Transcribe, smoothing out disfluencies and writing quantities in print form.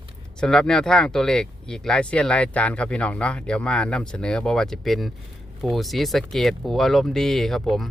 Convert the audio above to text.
สำหรับแนวทางตัวเลขอีกหลายเซียนหลายอาจารย์ครับพี่น้องเนาะเดี๋ยวมานำเสนอบ่ว่าจะเป็นปู่ศรีสะเกษปู่อารมณ์ดีครับผม